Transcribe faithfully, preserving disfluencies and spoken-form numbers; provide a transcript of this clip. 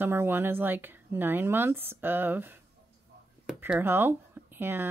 Summer one is like nine months of pure hell, and